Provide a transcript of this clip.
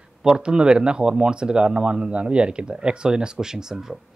പുറത്തുനിന്ന് വരുന്ന ഹോർമോൺസിൻ്റെ കാരണമാണെന്നാണ് വിചാരിക്കുന്നത്, exogenous Cushing syndrome.